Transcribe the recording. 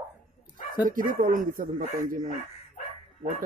Sir, कितें problem दिसता तुमकां पणजीन? What?